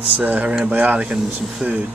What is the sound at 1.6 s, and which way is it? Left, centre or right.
Speech, centre.